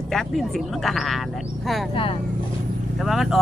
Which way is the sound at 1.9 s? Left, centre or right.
Left.